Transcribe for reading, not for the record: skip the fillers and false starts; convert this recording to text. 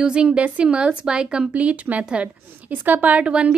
Using decimals by complete method. इसका part 1 भी।